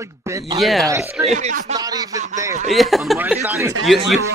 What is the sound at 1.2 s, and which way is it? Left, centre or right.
Speech, right.